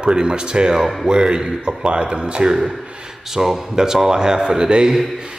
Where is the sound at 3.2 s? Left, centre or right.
Centre; by 4.9 s right.